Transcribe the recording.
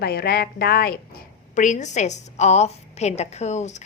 ใบแรกได้ Princess of Pentacles.